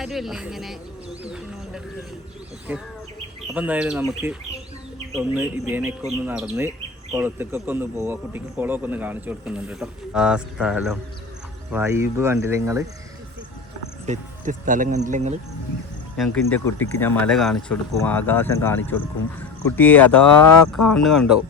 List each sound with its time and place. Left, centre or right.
0.0 s speech: centre
14.1 s speech: right
16.1 s speech: centre